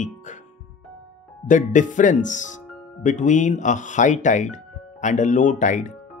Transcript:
The difference between a high tide and a low tide.